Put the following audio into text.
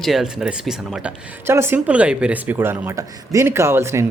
చేయాల్సిన రెసిపీస్ అనమాట. చాలా సింపుల్గా అయిపోయే రెసిపీ కూడా అనమాట. దీనికి కావాల్సిన